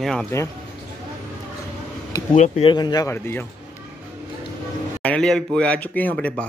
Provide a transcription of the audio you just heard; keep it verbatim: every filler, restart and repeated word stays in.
आते हैं कि पूरा पेड़ गंजा कर दिया। फाइनली अभी पोए आ चुके हैं अपने पास।